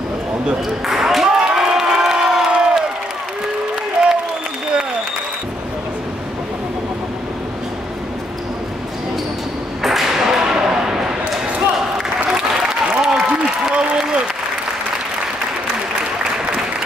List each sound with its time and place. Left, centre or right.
0.8 s a sound: centre
2.5 s crowd: centre
9.8 s arrow: centre
12.3 s applause: centre
16.0 s applause: right